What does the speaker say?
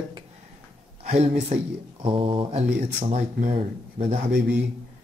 حلم سيء. قال لي it's a nightmare. يبقى ده حبايبي إيه؟